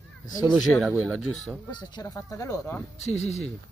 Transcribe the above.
È solo cera quella, giusto? Questa cera fatta da loro? Sì.